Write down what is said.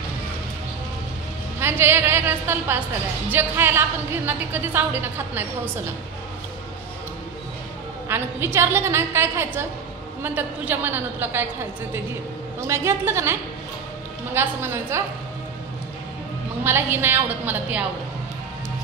ह्यांच्या वेगळ्या वेगळ्याच तलपा असतात. जे खायला आपण घेईन ना ते कधीच आवडीनं खात नाहीत हौसनं. आणि विचारलं का नाही काय खायचं, म्हणतात तुझ्या मनानं तुला काय खायचं ते घे. मग मी घेतलं का नाही, मग असं म्हणायचं, मग मला ही नाही आवडत, मला ते आवडत.